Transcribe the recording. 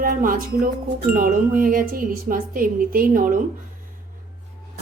আর মাছগুলো খুব নরম হয়ে গেছে, ইলিশ মাছ তো এমনিতেই নরম।